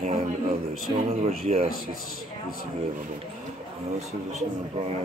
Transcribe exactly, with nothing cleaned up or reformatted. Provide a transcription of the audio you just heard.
And others. So in other words, yes, it's it's available.